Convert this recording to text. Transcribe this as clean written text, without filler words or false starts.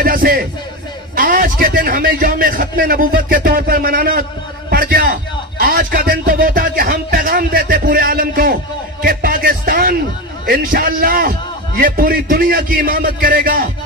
वजह से आज के दिन हमें यौम ख़त्म नबुव्वत के तौर पर मनाना पड़ गया। आज का दिन तो वो था कि हम पैगाम देते पूरे आलम को कि पाकिस्तान इंशाअल्लाह ये पूरी दुनिया की इमामत करेगा।